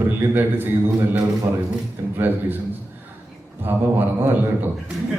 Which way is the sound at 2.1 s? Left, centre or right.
Right.